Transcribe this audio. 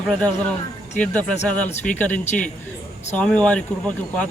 తీర్థ ప్రసాదాలు స్వీకరించి స్వామివారి కృపకు.